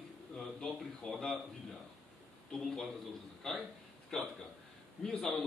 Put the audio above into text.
Do prihoda videa. To bom pol razložil, zakaj. Skratka, mi vzamemo